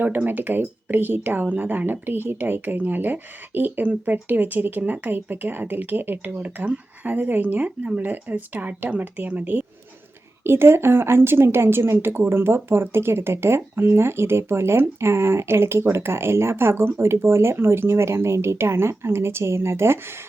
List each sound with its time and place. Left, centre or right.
0.3 s speech: right
10.4 s speech: right